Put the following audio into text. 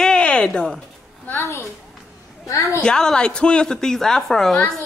Mommy. Mommy. You all are like twins with these afros.